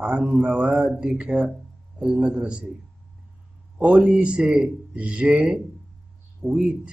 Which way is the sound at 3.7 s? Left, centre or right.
Right.